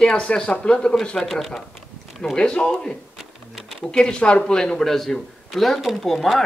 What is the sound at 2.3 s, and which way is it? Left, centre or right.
A man's voice, centre.